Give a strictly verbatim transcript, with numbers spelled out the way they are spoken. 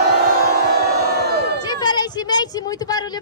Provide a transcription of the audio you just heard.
Diferentemente, muito barulho.